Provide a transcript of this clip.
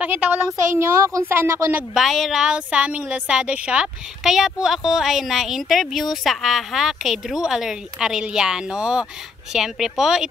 Pakita ko lang sa inyo kung saan ako nag-viral sa aming Lazada shop. Kaya po ako ay na-interview sa AHA kay Drew Arellano. Siyempre po,